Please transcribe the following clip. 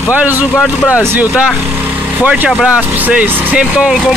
Vários lugares do Brasil, tá? Forte abraço pra vocês, sempre estão.